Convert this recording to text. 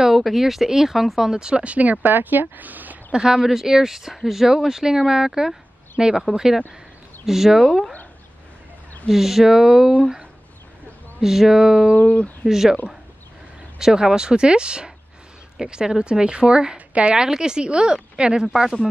Zo, kijk, hier is de ingang van het slingerpaadje. Dan gaan we dus eerst zo een slinger maken. Nee, wacht, we beginnen zo. Zo. Zo. Zo. Zo gaan we als het goed is. Kijk, Sterre doet het een beetje voor. Kijk, eigenlijk is die... Ja, er heeft een paard op mijn